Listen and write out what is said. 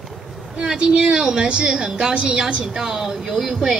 那今天呢，我们是很高兴邀请到游玉会。